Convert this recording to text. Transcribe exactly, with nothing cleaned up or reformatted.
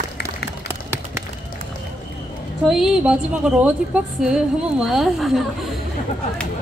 저희 마지막으로 팁박스 한 번만.